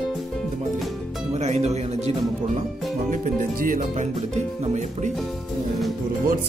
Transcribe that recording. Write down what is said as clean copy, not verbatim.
இந்த மாதிரி 5 வகையான ஜி நம்ம போடலாம். வாங்க இப்போ இந்த ஜி எல்லாம் பயன்படுத்தி நம்ம எப்படி ஒரு வேர்ட்ஸ்.